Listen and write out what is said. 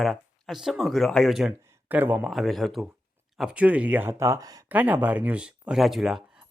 આ સમગ્ર આયોજન કરવામાં આવેલ હતું. આપ જોઈ રહ્યા હતા કાનાબાર ન્યૂઝ, રાજુલા.